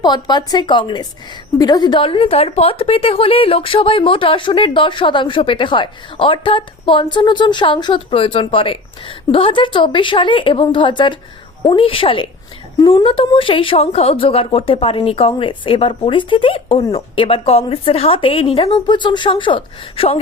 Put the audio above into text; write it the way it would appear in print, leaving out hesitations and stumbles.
পদ পাচ্ছে কংগ্রেস। বিরোধী দলনেতার পদ পেতে হলে লোকসভায় মোট আসনের 10% পেতে হয়, অর্থাৎ 55 জন সাংসদ প্রয়োজন পড়ে। 2024 সালে এবং 2019 সালে ন্যূনতম সেই সংখ্যাও জোগাড় করতে পারেনি কংগ্রেস। এবার পরিস্থিতি অন্য। এবার কংগ্রেসের হাতে 99 জন সাংসদ, সঙ্গে।